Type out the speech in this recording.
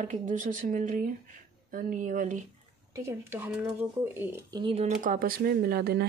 एक दूसरे से मिल रही है और ये वाली, ठीक है। तो हम लोगों को इन्हीं दोनों को आपस में मिला देना है।